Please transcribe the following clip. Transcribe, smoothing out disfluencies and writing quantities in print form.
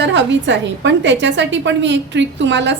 तर हवीच आहे, पण त्याच्यासाठी पण मी एक ट्रिक तुम्हाला.